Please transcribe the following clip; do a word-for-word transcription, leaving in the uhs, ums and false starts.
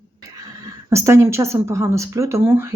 Останнім часом погано сплю, тому